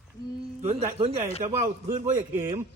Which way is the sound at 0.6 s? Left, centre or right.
Centre.